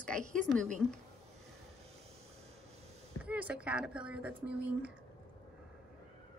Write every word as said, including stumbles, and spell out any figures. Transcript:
Guy, he's moving. There's a caterpillar that's moving.